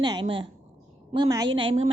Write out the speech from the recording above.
ไหนมือหมาอยู่ไหนมือหมา